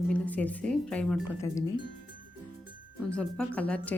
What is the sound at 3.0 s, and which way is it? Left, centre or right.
Speech, centre.